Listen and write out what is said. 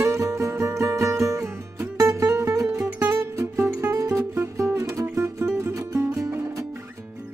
(no speech)